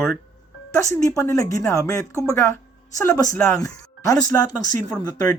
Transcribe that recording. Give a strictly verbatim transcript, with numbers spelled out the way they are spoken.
York, tas hindi pa nila ginamit. Kumbaga, sa labas lang. Halos lahat ng scene from the third.